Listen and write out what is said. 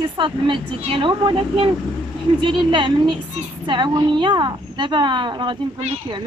الاقتصاد المادي ديالهم. ولكن الحمد لله مني اسست التعاونية دابا غادي نقول لك.